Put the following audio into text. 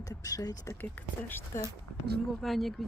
Przyjdź tak jak chcesz, te umiłowanie, jak.